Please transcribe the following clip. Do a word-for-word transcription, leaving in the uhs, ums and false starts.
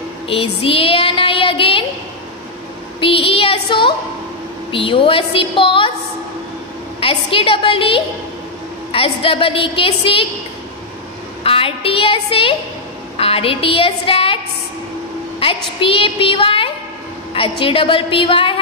A Z A N I again, P E S O P O S E pose, S K E E S E E K seek, R T S A R A T S rats, H P A P Y H A P P Y.